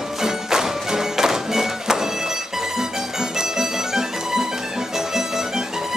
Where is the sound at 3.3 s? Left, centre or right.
Centre.